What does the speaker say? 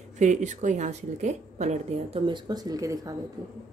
फिर इसको यहाँ सिल के पलट दिया। तो मैं इसको सिल के दिखा देती हूँ।